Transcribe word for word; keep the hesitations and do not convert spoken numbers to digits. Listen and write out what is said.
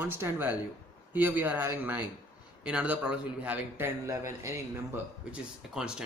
Constant value. Here we are having nine. In another problem we will be having ten, eleven, any number which is a constant.